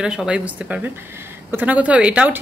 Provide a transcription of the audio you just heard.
সবাই বুঝতে পারবেন। কোথাও না কোথাও এটাও।